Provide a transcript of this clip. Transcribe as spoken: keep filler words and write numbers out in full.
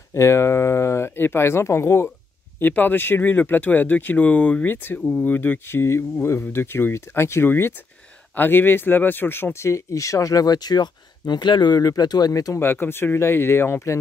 Et, euh, et par exemple, en gros, il part de chez lui, le plateau est à deux virgule huit kilos ou deux virgule huit, un virgule huit. Arrivé là-bas sur le chantier, il charge la voiture. Donc là, le, le plateau, admettons, bah, comme celui-là, il est en pleine